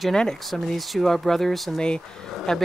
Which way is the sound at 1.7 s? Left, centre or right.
Centre.